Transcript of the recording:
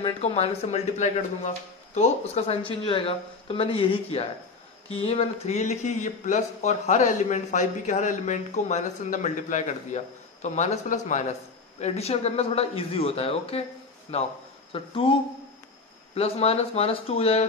Element को minus से multiply कर दूंगा तो उसका साइन चेंज हो जाएगा। तो मैंने यही किया है कि ये मैंने 3 लिखी, ये प्लस और हर एलिमेंट 5b के हर एलिमेंट को माइनस से अंदर मल्टीप्लाई कर दिया, तो minus plus minus addition करना थोड़ा इजी होता है। Okay, now so 2 plus minus minus 2 हो जाएगा।